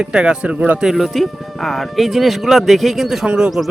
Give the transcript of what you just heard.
একটা গাছের গোড়াতে লতি। আর এই জিনিসগুলো দেখেই কিন্তু সংগ্রহ করবে।